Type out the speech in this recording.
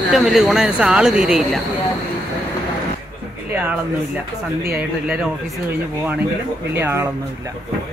ഏറ്റവും വലിയ ഗുണം എന്ന് വെച്ചാൽ ആൾ തീരെയില്ല, വലിയ ആളൊന്നുമില്ല. സന്ധ്യയായിട്ട് എല്ലാവരും ഓഫീസ് കഴിഞ്ഞ് പോവുകയാണെങ്കിലും വലിയ ആളൊന്നുമില്ല.